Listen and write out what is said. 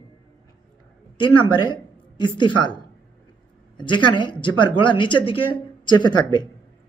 3 নম্বরে ইস্তিফাল, যেখানে জিহ্বার গোড়া নিচের দিকে চেপে থাকবে।